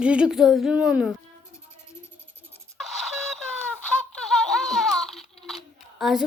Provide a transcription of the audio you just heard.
Çocuk dövdüm onu. Artık.